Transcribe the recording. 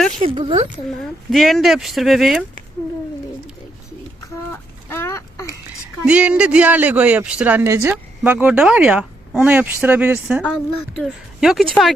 Bunu tamam. Diğerini de yapıştır bebeğim. Dur bir dakika. Aa, Diğerini de diğer Lego'ya yapıştır anneciğim. Bak orada var ya. Ona yapıştırabilirsin. Allah dur. Yok, hiç fark.